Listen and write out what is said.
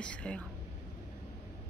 있어요.